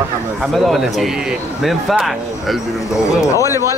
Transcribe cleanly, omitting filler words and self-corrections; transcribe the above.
حمادة ولا تيجي؟ ما ينفعش. قلبي من جوه. هو اللي بيقول.